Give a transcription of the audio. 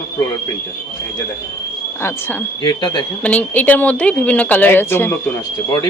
Floral printer, এই যে দেখেন। আচ্ছা, গেটটা দেখেন, মানে এটার মধ্যেই বিভিন্ন কালার আছে, একদম নতুন আসছে, বডি।